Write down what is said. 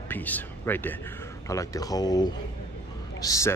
Piece right there. I like the whole set.